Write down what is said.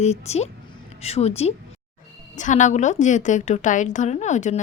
দিচ্ছি সুজি। ছানাগুলো যেহেতু একটু টাইট ধরে না, ওই জন্য।